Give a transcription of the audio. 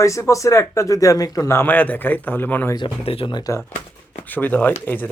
আইসি বক্সের একটা যদি আমি একটু নামায়া দেখাই তাহলে মনে হয় যে আপনাদের জন্য এটা সুবিধা হয়। এই যে।